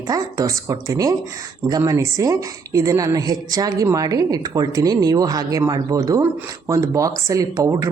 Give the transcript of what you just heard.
ಅಂತ ತೋರಿಸ್ಕೊಡ್ತೀನಿ, ಗಮನಿಸಿ. ಇದು ನಾನು ಹೆಚ್ಚಾಗಿ ಮಾಡಿ ಇಟ್ಕೊಳ್ತೀನಿ, ನೀವು ಹಾಗೆ ಮಾಡ್ಬೋದು. ಒಂದು ಬಾಕ್ಸಲ್ಲಿ ಪೌಡ್ರ್.